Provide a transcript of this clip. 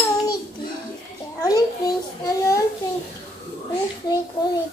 Only pink, only pink, only pink, only pink, only.